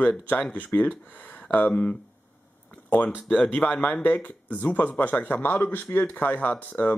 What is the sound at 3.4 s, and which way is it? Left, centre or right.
Speech, left.